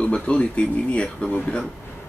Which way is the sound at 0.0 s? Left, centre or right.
Left.